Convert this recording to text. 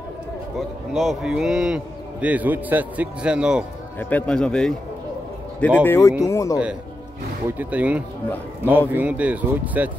91 18 75 19. Repete mais uma vez. DDD 819. É, 81 91 18 75.